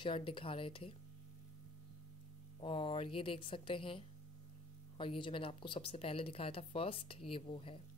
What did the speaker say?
Shirt दिखा रहे थे। और ये देख सकते हैं, और ये जो मैंने आपको सबसे पहले दिखाया था फर्स्ट, ये वो है।